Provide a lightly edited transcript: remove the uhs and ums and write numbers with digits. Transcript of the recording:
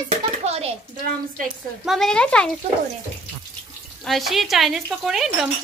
पकौड़े। Drum sticks. Mummy ने कहा चाइनीज पकौड़े। ऐसी चाइनीज पकौड़े, ड्रम।